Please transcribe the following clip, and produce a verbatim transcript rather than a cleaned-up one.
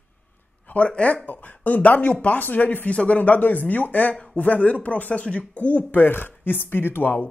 Ora, é, andar mil passos já é difícil, agora andar dois mil é o verdadeiro processo de Cooper espiritual.